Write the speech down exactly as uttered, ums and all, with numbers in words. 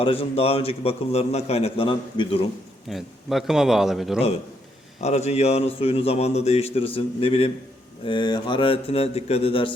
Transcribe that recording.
Aracın daha önceki bakımlarından kaynaklanan bir durum. Evet. Bakıma bağlı bir durum. Tabii. Aracın yağını suyunu zamanında değiştirirsin. Ne bileyim e, hararetine dikkat edersin.